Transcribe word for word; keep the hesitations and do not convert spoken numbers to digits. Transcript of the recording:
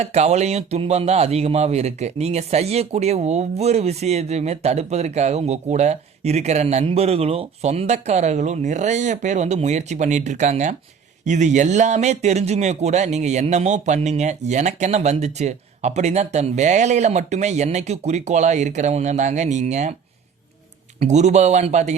கவலையும் துன்பம் தான் அதிகமாகவே இருக்குது. நீங்கள் செய்யக்கூடிய ஒவ்வொரு விஷயத்தையுமே தடுப்பதற்காக உங்கள் கூட இருக்கிற நண்பர்களும் சொந்தக்காரர்களும் நிறைய பேர் வந்து முயற்சி பண்ணிட்டு இருக்காங்க. இது எல்லாமே தெரிஞ்சுமே கூட நீங்கள் என்னமோ பண்ணுங்க, எனக்கு என்ன வந்துச்சு அப்படின்னு தான் தன் வேலையில் மட்டுமே என்னைக்கு குறிக்கோளாக இருக்கிறவங்க தாங்க நீங்கள். குரு பகவான் பார்த்தீங்கன்னா.